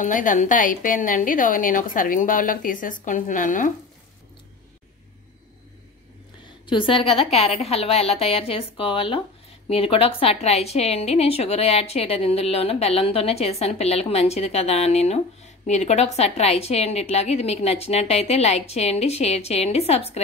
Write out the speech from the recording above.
ఇదంతా అయిపోయిందండి. ఇది నేను ఒక సర్వింగ్ బౌల్లోకి తీసేసుకుంటున్నాను. చూసారు కదా క్యారెట్ హల్వా ఎలా తయారు చేసుకోవాలో. మీరు కూడా ఒకసారి ట్రై చేయండి. నేను షుగర్ యాడ్ చేయలేదు ఇందులోనూ, బెల్లంతోనే చేశాను, పిల్లలకి మంచిది కదా నేను. మీరు కూడా ఒకసారి ట్రై చేయండి ఇట్లాగే. ఇది మీకు నచ్చినట్టయితే లైక్ చేయండి, షేర్ చేయండి, సబ్స్క్రైబ్.